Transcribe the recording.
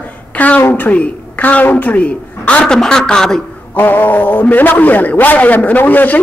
Country, country. R-ta maxaa qaaday oo micno u yeelay? Y ayaa micno u yeeshay.